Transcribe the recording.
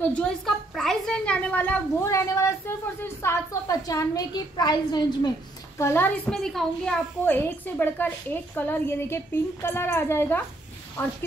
तो जो इसका प्राइस रेंज आने वाला है वो रहने वाला है सिर्फ और सिर्फ 795 की प्राइस रेंज में। कलर इसमें दिखाऊंगी आपको एक से बढ़कर एक कलर। ये देखिए पिंक कलर आ जाएगा और।